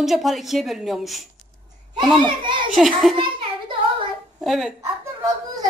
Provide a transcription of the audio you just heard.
Para ikiye bölünüyormuş. Tamam mı? Evet. Arkadaşlar bir de o var. Evet. Ablam.